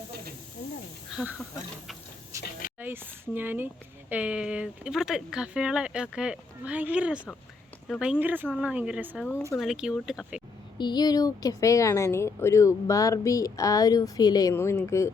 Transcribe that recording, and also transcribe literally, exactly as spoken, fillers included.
Guys, ഞാൻ ഇവിടുത്തെ കഫേകളെ ഒക്കെ ഭയങ്കര രസം, ഭയങ്കര രസം പറഞ്ഞാൽ ഭയങ്കര രസം. ഓ, നല്ല ക്യൂട്ട് കഫേ. ഈ ഒരു കഫേ കാണാൻ ഒരു ബാർബി ആ ഒരു ഫീൽ ചെയ്യുന്നു എനിക്ക്.